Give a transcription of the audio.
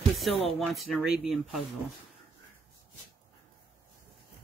Priscilla wants an Arabian puzzle.